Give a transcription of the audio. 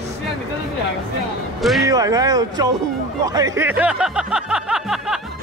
像，你真的是很像。佢以為佢喺度做鬼啊！